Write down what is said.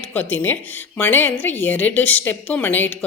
ಇಟ್ಕೋತೀನಿ. ಮಣೆ ಅಂದರೆ 2 ಸ್ಟೆಪ್ಪು ಮಣೆ.